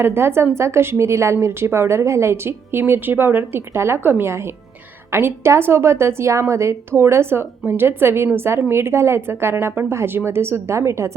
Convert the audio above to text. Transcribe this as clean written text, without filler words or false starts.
अर्धा चमचा कश्मीरी लाल मिरची पावडर घालायची. ही मिरची पावडर तिखटाला कमी आहे. आणि त्यासोबतच यामध्ये थोडंसं म्हणजे चवीनुसार मीठ घालायचं, कारण आपण भाजीमध्ये सुद्धा मिठाचा